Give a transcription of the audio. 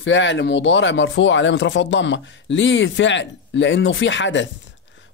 فعل مضارع مرفوع علامة رفعه الضمة. ليه فعل؟ لأنه في حدث.